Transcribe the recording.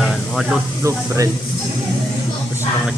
Mga loaf bread. Tapos mga